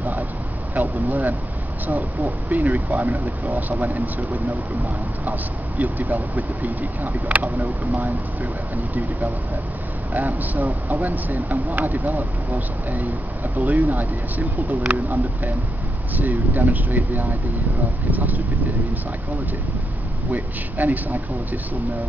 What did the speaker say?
That'd help them learn. So, but being a requirement of the course, I went into it with an open mind, as you'll develop with the PGCAP. You've got to have an open mind through it, and you do develop it. So I went in, and what I developed was a balloon idea, a simple balloon and a pin to demonstrate the idea of catastrophe theory in psychology, which any psychologist will know.